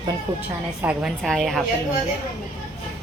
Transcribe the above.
पण खूप छान आहे, सागवानचा आहे हा पण म्हणजे.